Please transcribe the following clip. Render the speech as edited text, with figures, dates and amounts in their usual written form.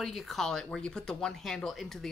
What do you call it? Where you put the one handle into the